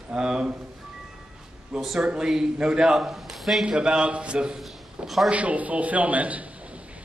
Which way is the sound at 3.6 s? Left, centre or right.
Centre.